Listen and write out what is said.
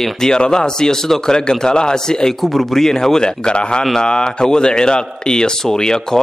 Diyaaradahaasi iyo sidoo kale gantaalahaasi ay ku burburiyeen hawada, gaar ahaana hawada Ciraaq iyo Suuriya.